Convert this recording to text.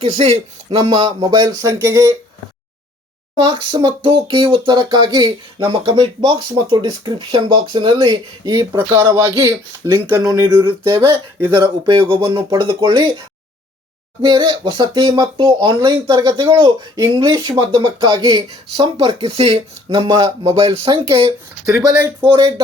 ನಮ್ಮ ಮೊಬೈಲ್ ಸಂಖ್ಯೆಗೆ. ಮಾರ್ಕ್ಸ್ ಮತ್ತು ಕೀ ಉತ್ತರಕ್ಕಾಗಿ ನಮ್ಮ ಕಮೆಂಟ್ ಬಾಕ್ಸ್ ಮತ್ತು ಡಿಸ್ಕ್ರಿಪ್ಷನ್ ಬಾಕ್ಸಿನಲ್ಲಿ ಈ ಪ್ರಕಾರವಾಗಿ ಲಿಂಕನ್ನು ನೀಡಿರುತ್ತೇವೆ. ಇದರ ಉಪಯೋಗವನ್ನು ಪಡೆದುಕೊಳ್ಳಿ. ಆತ್ಮೀಯರೇ, ವಸತಿ ಮತ್ತು ಆನ್ಲೈನ್ ತರಗತಿಗಳು ಇಂಗ್ಲೀಷ್ ಮಾಧ್ಯಮಕ್ಕಾಗಿ ಸಂಪರ್ಕಿಸಿ. ನಮ್ಮ ಮೊಬೈಲ್ ಸಂಖ್ಯೆ 88848.